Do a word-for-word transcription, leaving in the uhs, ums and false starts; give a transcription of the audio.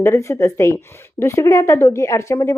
दिसत असते. दुसरीकडे आता दोघी आरशामध्ये.